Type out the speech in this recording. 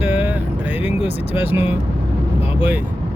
Driving situation బాబోయ్.